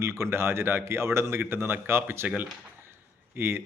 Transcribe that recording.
കൊണ്ട് ഹാജരാക്കി അവിടെ നിന്ന് കിട്ടുന്ന നക്കാപ്പിച്ചകൾ ഈ